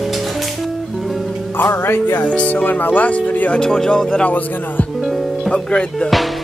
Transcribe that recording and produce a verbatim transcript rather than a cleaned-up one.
Alright guys, so in my last video I told y'all that I was gonna upgrade the